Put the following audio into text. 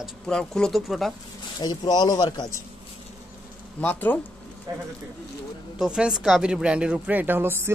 পুরো খুলো তো পুরোটা, এই যে পুরো অল ওভার কাজ, মাত্র। তো ফ্রেন্ডস, কাবির ব্র্যান্ডের উপরে এটা হলো।